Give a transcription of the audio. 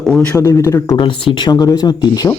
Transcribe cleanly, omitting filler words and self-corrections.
অনুষদের ভিতরে total seat সংখ্যা রয়েছে 300।